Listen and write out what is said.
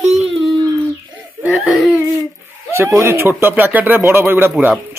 ସେ କହୁଛି ଛୋଟ ପ୍ୟାକେଟରେ ବଡ଼ ବହି ଗୁଡ଼ା ପୁରା।